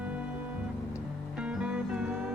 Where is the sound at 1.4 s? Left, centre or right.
Centre.